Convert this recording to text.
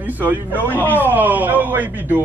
So you know what he be doing.